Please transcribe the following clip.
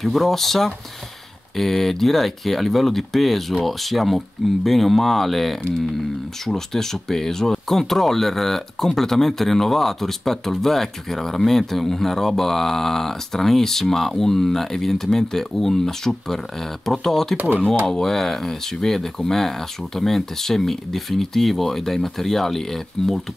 Più grossa. E direi che a livello di peso siamo bene o male sullo stesso peso. Controller completamente rinnovato rispetto al vecchio, che era veramente una roba stranissima, evidentemente un super prototipo. Il nuovo si vede com'è assolutamente semi definitivo e dai materiali è molto.